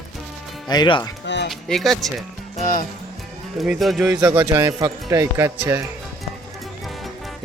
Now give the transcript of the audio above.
હીરા એક જ છે. હા. તો મિત્રો, જોઈ શકો છો, અહીં ફક્ત એક જ છે.